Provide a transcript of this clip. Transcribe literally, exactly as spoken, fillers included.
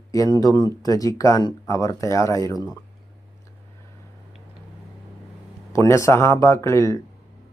എന്തും ത്യജിക്കാൻ അവർ തയ്യാറായിരുന്നു. പുണ്യസഹാബാക്കളിൽ.